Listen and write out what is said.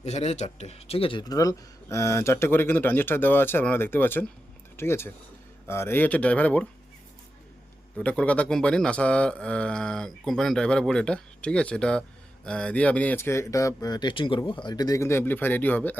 এ সাইডে আছে 4টে, ঠিক আছে। টোটাল 4টে করে কিন্তু ট্রানজিস্টার দেওয়া আছে, আপনারা দেখতে পাচ্ছেন, ঠিক আছে। আর এই হচ্ছে ড্রাইভার বোর্ড, তো এটা কলকাতা কোম্পানি, নাসা কোম্পানির ড্রাইভার বোর্ড এটা, ঠিক আছে। এটা দিয়ে আমি আজকে এটা টেস্টিং করব। আর এটা দিয়ে কিন্তু অ্যাম্পলিফায়ার রেডি হবে।